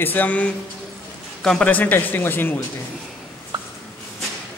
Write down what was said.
इसे हम compression testing machine बोलते हैं।